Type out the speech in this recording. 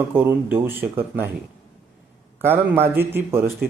करून देऊ शकत नाही, कारण माझी ती परिस्थिती.